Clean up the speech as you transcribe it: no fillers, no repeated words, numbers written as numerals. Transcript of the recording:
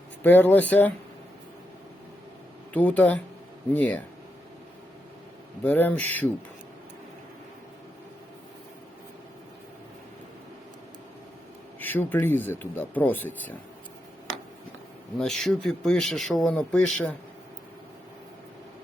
Вперлося. Тута ні. Берем щуп. Щуп лізе туди, проситься. На щупі пише, що воно пише.